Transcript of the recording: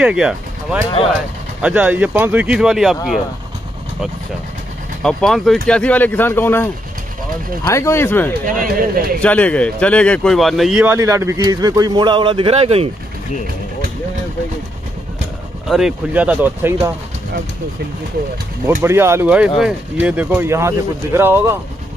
है क्या? हमारी क्या है? अच्छा, ये 521 वाली आपकी है। अच्छा, अब 581 वाले किसान कौन है? है कोई इसमें? चले गए, चले गए, कोई बात नहीं। ये वाली लाट बिकी है, इसमें कोई मोड़ा वोड़ा दिख रहा है कहीं? अरे खुल जाता तो अच्छा ही था। अब तो सिल्की तो है। बहुत बढ़िया आलू है इसमें। ये देखो यहाँ से कुछ दिख रहा होगा।